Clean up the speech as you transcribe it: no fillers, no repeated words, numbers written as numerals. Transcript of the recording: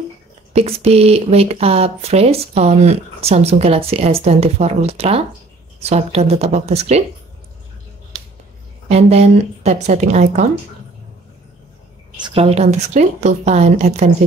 Bixby Wake Up Phrase on Samsung Galaxy S24 Ultra. Swipe down the top of the screen and then tap setting icon. Scroll down the screen to find advanced.